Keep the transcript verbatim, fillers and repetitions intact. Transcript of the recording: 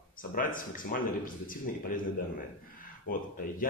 Собрать максимально репрезентативные и полезные данные. Вот. Я